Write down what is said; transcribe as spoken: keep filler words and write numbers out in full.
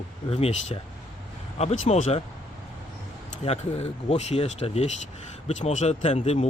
W mieście. A być może, jak głosi jeszcze wieść, być może tędy mógł.